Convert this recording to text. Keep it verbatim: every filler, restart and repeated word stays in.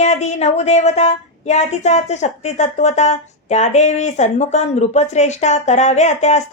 आदी नऊ देवता या तिचाच शक्तितत्वता, त्या देवी सन्मुख नृपश्रेष्ठा कराव्या त्या.